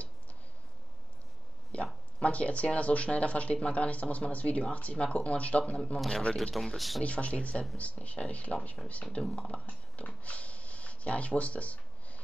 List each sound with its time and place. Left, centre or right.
1.7 s a sound: left
2.1 s speech: left
5.9 s a man's voice: centre
7.0 s speech: left